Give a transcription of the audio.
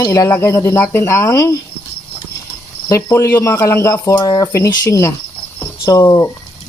Ilalagay na din natin ang repolyo, mga kalangga, for finishing na. So,